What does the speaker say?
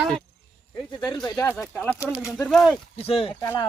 এই যে দাঁড়িয়ে ভাই, দেখা যাক, আলাপ করে লাগবেন ভাই। কিসে? একটা আলাপ।